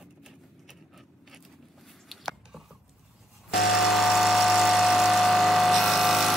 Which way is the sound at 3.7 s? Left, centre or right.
Centre.